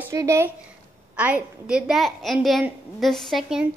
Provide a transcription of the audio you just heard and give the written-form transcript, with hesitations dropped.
Yesterday, I did that, and then the second.